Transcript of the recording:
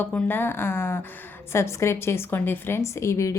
తప్పకుండా సబ్స్క్రైబ్ చేసుకోండి ఫ్రెండ్స్. ఈ వీడియో.